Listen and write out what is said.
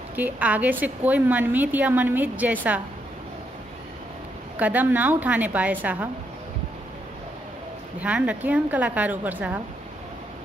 कि आगे से कोई मनमीत या मनमीत जैसा कदम ना उठाने पाए साहब। ध्यान रखिए हम कलाकारों पर साहब।